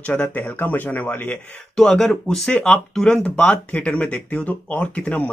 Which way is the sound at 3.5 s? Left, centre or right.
Left.